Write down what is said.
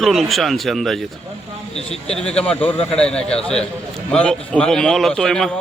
કેટલું નુકસાન છે અંદાજિત? એ 70 વીઘામાં ઢોર રખડાઈ નાખ્યા છે. ઊભો મોલ હતો એમાં?